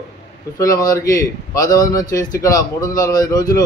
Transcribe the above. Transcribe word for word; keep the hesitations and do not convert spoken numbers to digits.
పుష్పలమ్మ గారికి పాదవందనం చేస్తూ ఇక్కడ మూడు వందల అరవై రోజులు.